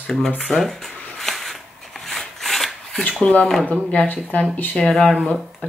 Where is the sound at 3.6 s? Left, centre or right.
Left.